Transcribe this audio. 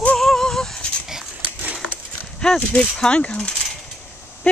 That's a big pine cone.